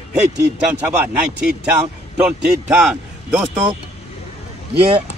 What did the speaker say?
80 down, शाबाश, 90 down, 20 down। दोस्तों ये।